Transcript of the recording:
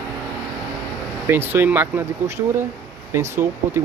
Pensou em máquina de costura? Pensou Potiguar.